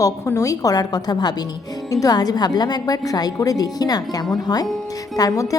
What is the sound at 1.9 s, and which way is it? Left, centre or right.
A woman's voice, left.